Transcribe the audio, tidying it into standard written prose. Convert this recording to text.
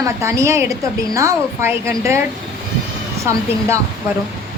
நம்ம தனியாக எடுத்தோம் அப்படின்னா ஒரு 500 சம்திங் தான் வரும்.